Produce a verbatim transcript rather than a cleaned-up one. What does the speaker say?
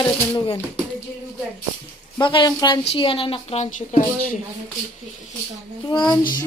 Lugan. Lugan. Baka yung crunchy yan, anak. Crunchy, crunchy. Crunchy.